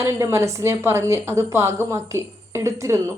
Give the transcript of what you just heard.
എന്റെ മനസ്സിനെ പറഞ്ഞ് അത് പാകമാക്കി എടുത്തിരുന്നു.